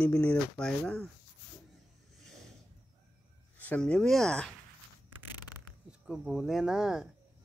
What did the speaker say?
भी नहीं रोक पाएगा, समझे भैया? इसको बोले ना।